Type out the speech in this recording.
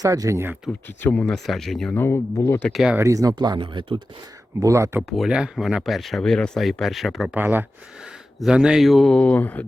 Насадження, тут в цьому насадженні, воно було таке різнопланове. Тут була тополя, вона перша виросла і перша пропала. За нею.